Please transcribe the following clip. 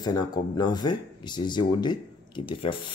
Fè nan kòb nan 20, ki se 02, ki te fè.